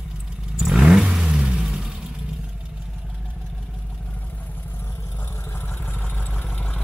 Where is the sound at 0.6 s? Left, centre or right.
Centre.